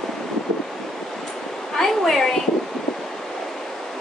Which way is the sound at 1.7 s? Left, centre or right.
Centre.